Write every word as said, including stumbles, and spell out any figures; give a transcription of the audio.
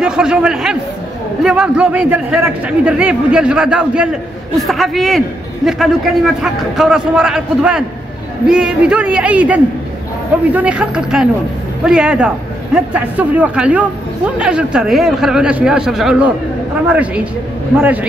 يخرجوا من الحبس اللي هما مظلومين ديال الحراك الشعبي ديال الريف وديال جراده وديال والصحفيين اللي قالوا كلمة حق لقاو راسهم وراء القضبان بدون اي ذنب وبدون خلق القانون. ولهذا هذا التعسف اللي وقع اليوم هو من أجل الترهيب، خلعونا شوية رجعوا اللور، راه ما راجعينش ما راجعين.